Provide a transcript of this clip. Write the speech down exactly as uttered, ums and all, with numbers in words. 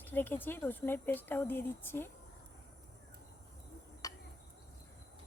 রেখেছি, রসুনের পেস্টটাও দিয়ে দিচ্ছি।